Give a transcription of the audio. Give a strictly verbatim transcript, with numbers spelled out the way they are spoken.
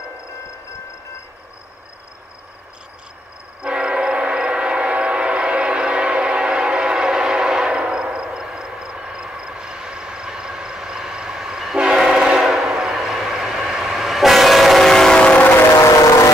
(no speech)